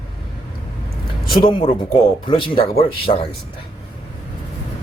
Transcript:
수돗물을 붓고 플러싱 작업을 시작하겠습니다.